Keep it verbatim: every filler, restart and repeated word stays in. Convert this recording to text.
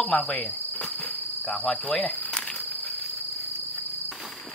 Mang về này. Cả hoa chuối này.